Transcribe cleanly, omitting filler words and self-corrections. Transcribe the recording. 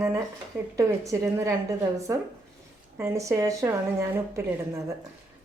അങ്ങനെ ഇട്ട് വെച്ചിരുന്നു 2 ദിവസം. അതിന് ശേഷമാണ് ഞാൻ ഉപ്പിലിടുന്നത്.